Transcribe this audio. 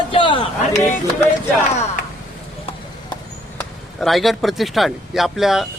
रायगड प्रतिष्ठान या आपल्या.